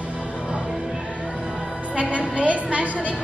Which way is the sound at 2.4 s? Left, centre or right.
Right.